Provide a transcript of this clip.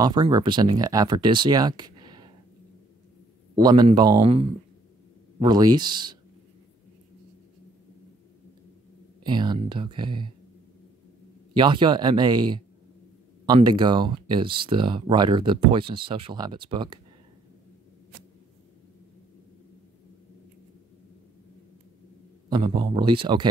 Offering representing an aphrodisiac, lemon balm release, and okay. Yahya M.A. Ondigo is the writer of the Poisonous Social Habits book. Lemon balm release. Okay,